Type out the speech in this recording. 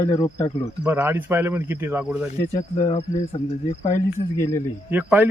पहिले रोप टाकलं होतं. बरं, अडीच पायल्यामध्ये किती लागवड झाली? त्याच्यातलं आपले समजा जे एक पायलीच गेलेले आहे. एक पायली.